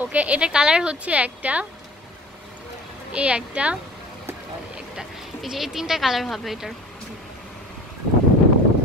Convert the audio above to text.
ওকে, এটা কালার হচ্ছে একটা, এই একটা, একটা, এই যে এই তিনটা কালার হবে এটার।